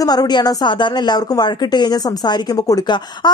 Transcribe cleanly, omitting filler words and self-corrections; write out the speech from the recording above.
മറുപടിയാണോ സാധാരണ എല്ലാവർക്കും വഴക്കിട്ട് കഴിഞ്ഞാൽ സംസാരിക്കുമ്പോൾ കൊടുക്കുക? ആ.